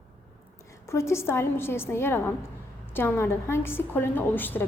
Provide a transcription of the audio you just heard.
Protist alemi içerisinde yer alan canlılardan hangisi koloni oluşturabilir?